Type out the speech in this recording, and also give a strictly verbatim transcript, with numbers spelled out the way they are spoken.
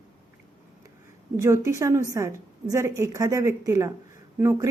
ज्योतिषानुसार जर एखाद्या व्यक्तीला नोकरी.